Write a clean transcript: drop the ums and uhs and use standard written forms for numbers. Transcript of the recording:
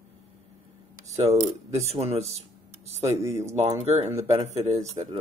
So this one was slightly longer, and the benefit is that it